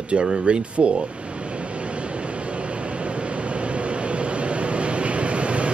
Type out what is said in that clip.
During rainfall.